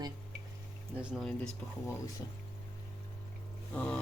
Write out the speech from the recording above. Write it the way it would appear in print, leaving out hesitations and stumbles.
Не знаю, десь поховалися.